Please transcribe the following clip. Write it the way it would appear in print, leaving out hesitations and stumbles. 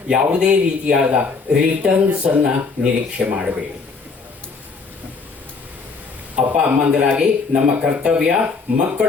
ಯಾವುದೇ ರೀತಿಯಾದ ರಿಟರ್ನ್ಸನ್ನು ನಿರೀಕ್ಷೆ ಮಾಡಬೇಡಿ. ಅಪ್ಪ ಅಮ್ಮಂದರಾಗಿ ನಮ್ಮ ಕರ್ತವ್ಯ ಮಕ್ಕಳು.